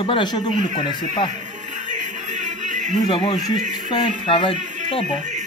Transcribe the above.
Pas des choses que vous ne connaissez pas. Nous avons juste fait un travail très bon.